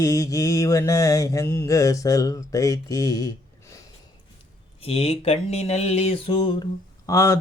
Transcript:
ಜೀವನ ಹೆಂಗ ಸಲ್ತೈತಿ. ಈ ಕಣ್ಣಿನಲ್ಲಿ ಸೂರು.